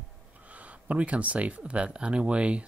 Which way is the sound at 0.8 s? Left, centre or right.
Right.